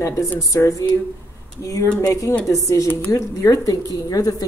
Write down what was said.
That doesn't serve you. You're making a decision. You're thinking, you're the